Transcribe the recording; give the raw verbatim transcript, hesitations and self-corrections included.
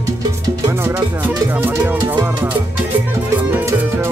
Bueno, gracias, amiga María Olga Barra. También te deseo.